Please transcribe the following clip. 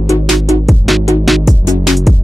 (no speech)